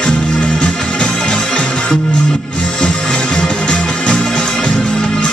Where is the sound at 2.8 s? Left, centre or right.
Left.